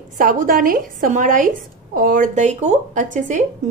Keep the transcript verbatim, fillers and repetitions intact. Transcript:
साबूदाने, समा राइस और दही को अच्छे से।